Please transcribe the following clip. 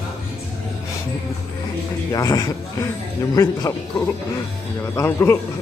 Ya, ñu mĭn tam kŭ, ñu tam kŭ.